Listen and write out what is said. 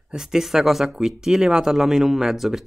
Stessa cosa qui, t elevato alla meno un mezzo per